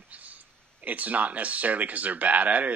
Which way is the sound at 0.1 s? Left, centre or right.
Right.